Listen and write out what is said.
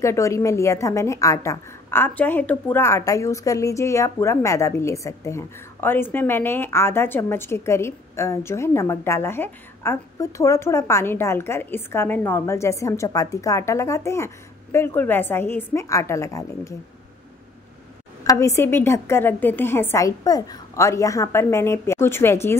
कटोरी में लिया था मैंने आटा। आप चाहे तो पूरा आटा यूज़ कर लीजिए या पूरा मैदा भी ले सकते हैं। और इसमें मैंने आधा चम्मच के करीब जो है नमक डाला है। अब थोड़ा थोड़ा पानी डालकर इसका मैं नॉर्मल जैसे हम चपाती का आटा लगाते हैं बिल्कुल वैसा ही इसमें आटा लगा लेंगे। अब इसे भी ढककर रख देते हैं साइड पर। और यहाँ पर मैंने कुछ वेजीज।